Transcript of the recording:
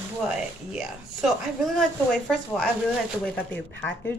But yeah, so I really like the way, first of all, I really like the way that they package.